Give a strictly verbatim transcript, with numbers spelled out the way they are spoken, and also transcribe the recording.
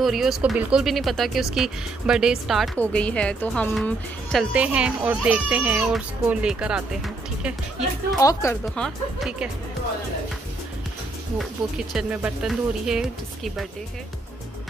हो रही है, उसको बिल्कुल भी नहीं पता कि उसकी बर्थडे स्टार्ट हो गई है। तो हम चलते हैं और देखते हैं और उसको लेकर आते हैं, ठीक है। ये ऑफ कर दो, हाँ ठीक है। वो वो किचन में बर्तन धो रही है जिसकी बर्थडे है।